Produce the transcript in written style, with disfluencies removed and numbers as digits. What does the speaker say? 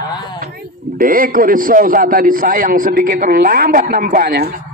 Deko de Souza tadi sayang sedikit terlambat nampaknya.